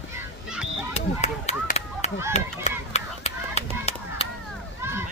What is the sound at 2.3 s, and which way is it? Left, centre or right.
Run, left.